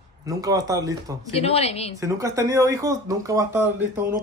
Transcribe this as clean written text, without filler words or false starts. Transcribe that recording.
Nunca va a estar listo. You know what I mean? Si nunca has tenido hijos, nunca va a estar listo uno.